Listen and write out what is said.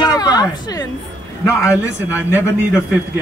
Options. No, I listen, I never need a fifth guest.